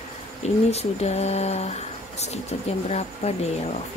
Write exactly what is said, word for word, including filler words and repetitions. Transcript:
Ini sudah sekitar jam berapa deh ya?